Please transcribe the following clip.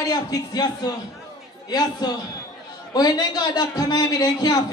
Fix yes sir. Yes sir. But when they go Dr. Miami, they can't.